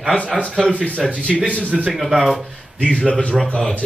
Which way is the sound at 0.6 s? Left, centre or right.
Left.